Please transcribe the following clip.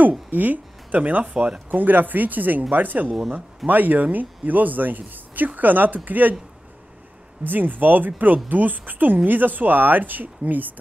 E também lá fora, com grafites em Barcelona, Miami e Los Angeles. Tico Canato cria, desenvolve, produz, customiza sua arte mista.